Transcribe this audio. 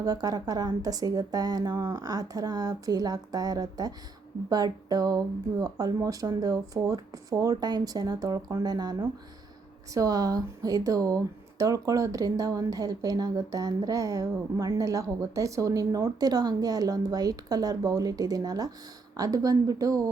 ಕರ ಕರ ಅಂತ ಸಿಗುತ್ತೆ ಏನೋ ಆ ಥರ ಫೀಲ್ ಆಗ್ತಾ ಇರುತ್ತೆ. ಬಟ್ ಆಲ್ಮೋಸ್ಟ್ ಒಂದು ಫೋರ್ ಟೈಮ್ಸ್ ಏನೋ ತೊಳ್ಕೊಂಡೆ ನಾನು. ಸೊ ಇದು ತೊಳ್ಕೊಳ್ಳೋದ್ರಿಂದ ಒಂದು ಹೆಲ್ಪ್ ಏನಾಗುತ್ತೆ ಅಂದರೆ ಮಣ್ಣೆಲ್ಲ ಹೋಗುತ್ತೆ. ಸೊ ನೀವು ನೋಡ್ತಿರೋ ಹಾಗೆ ಅಲ್ಲೊಂದು white colour bowl ಇಟ್ಟಿದ್ದೀನಲ್ಲ, ಅದು ಬಂದುಬಿಟ್ಟು.